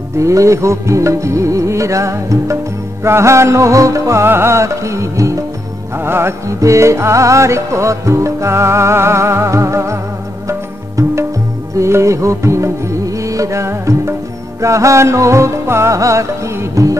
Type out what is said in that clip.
দেহ পিঞ্জিরায় প্রাণ পাখি থাকিবে আর কত কাল? দেহ পিঞ্জিরায় প্রাণ পাখি।